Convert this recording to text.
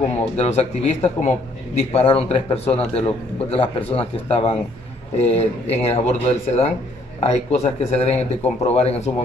Como de los activistas, como dispararon tres personas de las personas que estaban en el a bordo del sedán. Hay cosas que se deben de comprobar en su momento.